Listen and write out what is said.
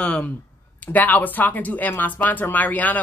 that I was talking to and my sponsor, Mariana,